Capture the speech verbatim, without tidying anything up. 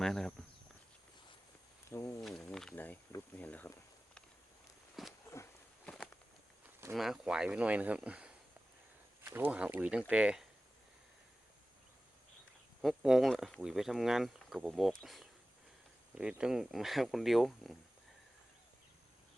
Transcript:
มานะครับ โอ้ยไหนรุดไม่เห็นแล้วครับ มาขวายไปหน่อยนะครับ โทรหาอุ๋ยตั้งแต่ หกโมงละอุ๋ยไปทำงานก็บบอก เลยต้องมาคนเดียว